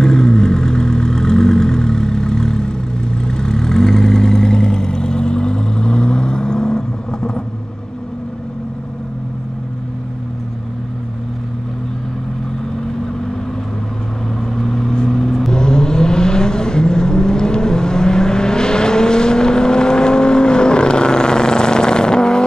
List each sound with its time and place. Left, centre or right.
0.0 s vehicle: left
14.4 s vehicle: centre
15.5 s vehicle: left